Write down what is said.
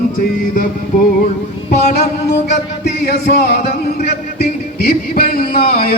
ചെയ്തപ്പോൾ പടർന്നു കത്തിയ സ്വാതന്ത്ര്യത്തിൻ തീപ്പെണ്ണായ.